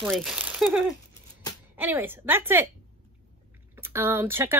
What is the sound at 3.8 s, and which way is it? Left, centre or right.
Speech, centre.